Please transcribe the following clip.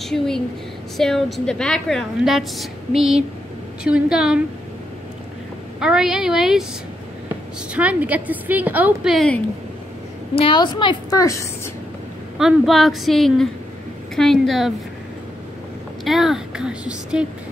Chewing sounds in the background. That's me chewing gum. Alright, anyways, it's time to get this thing open. Now, it's my first unboxing, kind of. Ah, gosh, this tape.